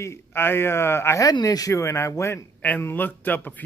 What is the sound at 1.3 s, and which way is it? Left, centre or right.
Speech, left.